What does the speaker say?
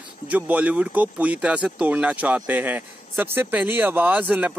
जो बॉलीवुड को पूरी तरह से तोड़ना चाहते हैं। सबसे पहली आवाज।